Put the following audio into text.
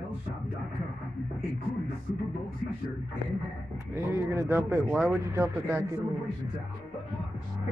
Shop.com, including the Super Bowl t-shirt and hat. Maybe you're gonna dump it. Why would you dump it back in here?